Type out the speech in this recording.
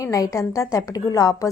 Night అంతా తెప్పటిగుళ్ళు.